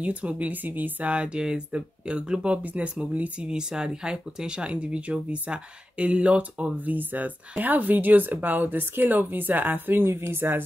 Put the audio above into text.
Youth Mobility Visa, there is the Global Business Mobility Visa, the High Potential Individual Visa, a lot of visas. I have videos about the ScaleUp Visa and three new visas.